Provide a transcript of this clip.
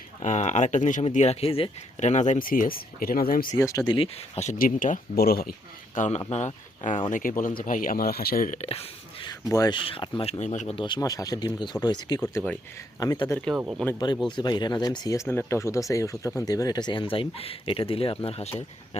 আরেকটা জিনিস আমি দিয়ে রাখি যে রেনাজাইম সিএস, এই রেনাজাইম সিএসটা দিলে হাঁসের ডিমটা বড় হয়। কারণ আপনারা অনেকেই বলেন যে ভাই আমার হাঁসের বয়স 8 মাস 9 মাস বা 10 মাস, হাঁসের ডিম ছোটো হয়েছে, কী করতে পারি? আমি তাদেরকে অনেকবারই বলছি ভাই রেনাজাইম সিএস নামে একটা ওষুধ আছে, এই ওষুধটা আপনি দেবেন, এটা হচ্ছে এনজাইম, এটা দিলে আপনার হাঁসের